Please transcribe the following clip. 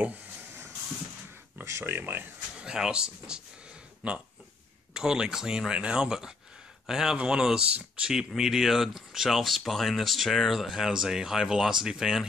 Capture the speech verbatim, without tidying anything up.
I'm gonna show you my house. It's not totally clean right now, but I have one of those cheap media shelves behind this chair that has a high velocity fan.